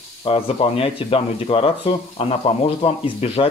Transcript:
Заполняйте данную декларацию, она поможет вам избежать.